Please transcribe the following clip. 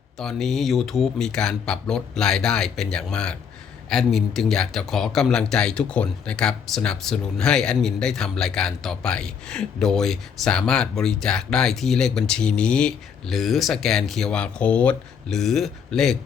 ตอนนี้ YouTube มีการปรับลดรายได้เป็นอย่างมาก แอดมินจึงอยากจะขอกำลังใจทุกคนนะครับ สนับสนุนให้แอดมินได้ทำรายการต่อไป โดยสามารถบริจาคได้ที่เลขบัญชีนี้ หรือสแกน QR Code หรือเลข